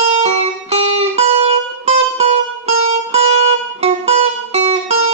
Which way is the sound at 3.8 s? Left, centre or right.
Centre.